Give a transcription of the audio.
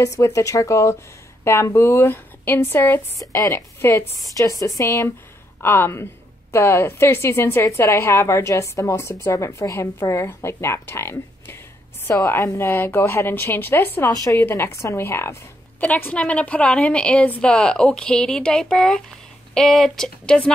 This with the charcoal bamboo inserts, and it fits just the same. The Thirsties inserts that I have are just the most absorbent for him for like nap time. So I'm gonna go ahead and change this, and I'll show you the next one we have. The next one I'm gonna put on him is the Okaty diaper. It does not